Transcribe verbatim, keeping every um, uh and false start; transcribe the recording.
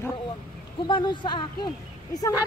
Roon. Gumanon sa akin. Isang